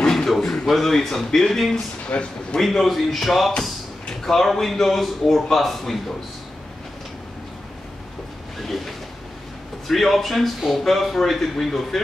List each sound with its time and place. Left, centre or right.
0.0 s a sound: centre
0.7 s a man's voice: centre
2.1 s speech: left
2.6 s a man's voice: centre
8.5 s a sound: centre
9.8 s a man's voice: centre